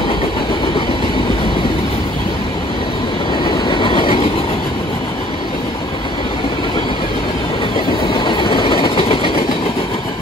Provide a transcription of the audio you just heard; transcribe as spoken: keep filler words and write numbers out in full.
(no speech)